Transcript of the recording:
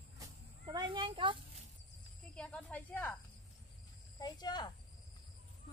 Ra đây nhanh con. Kia kìa con thấy chưa? Thấy chưa?